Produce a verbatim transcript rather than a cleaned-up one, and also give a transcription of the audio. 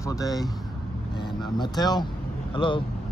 Day, and uh, Mateo, hello.